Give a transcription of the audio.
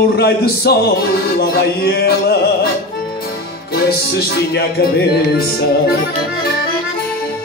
Um raio de sol, lá vai ela, com a cestinha à cabeça.